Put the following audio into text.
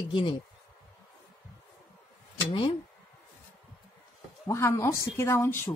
الجناب. تمام، وهنقص كده ونشوف.